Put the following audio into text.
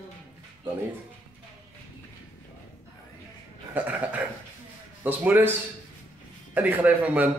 Dan niet. Dat is moeders. En die gaat even mijn